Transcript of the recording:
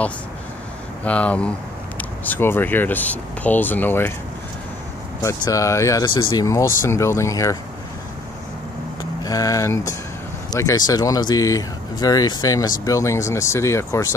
Let's go over here, this pole's in the way. But yeah, this is the Molson building here. And like I said, one of the very famous buildings in the city. Of course,